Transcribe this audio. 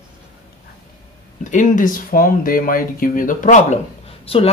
In this form they might give you the problem. So